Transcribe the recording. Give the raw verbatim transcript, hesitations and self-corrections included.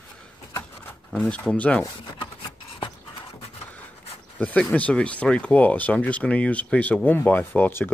And this comes out. The thickness of it's three quarters, so I'm just going to use a piece of one by four to go.